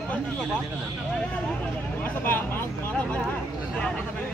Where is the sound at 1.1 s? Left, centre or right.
Centre.